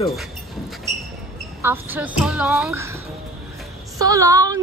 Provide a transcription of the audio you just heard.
After so long, so long.